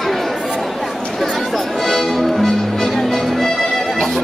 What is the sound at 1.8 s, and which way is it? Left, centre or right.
Music, centre.